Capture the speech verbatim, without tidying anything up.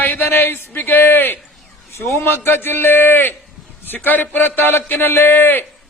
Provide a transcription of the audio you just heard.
ಐದನೇ ಇಸ್ಬಿಗೆ ಶಿವಮೊಗ್ಗ ಜಿಲ್ಲೆ ಶಿಕಾರಿಪುರ ತಾಲೂಕಿನಲ್ಲಿ.